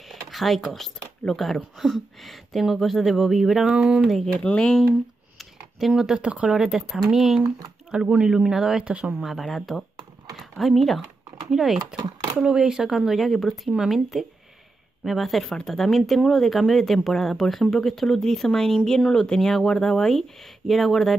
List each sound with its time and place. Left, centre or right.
0.1 s speech: centre
3.6 s speech: centre
4.3 s speech: centre
5.4 s speech: centre